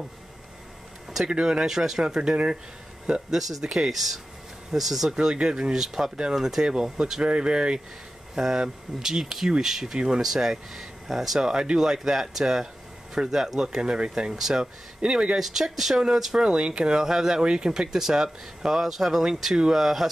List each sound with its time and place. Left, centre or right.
1.4 s speech: centre
3.1 s speech: centre
5.1 s speech: right
15.0 s speech: right
15.3 s speech: centre
16.4 s speech: right; by 20.1 s centre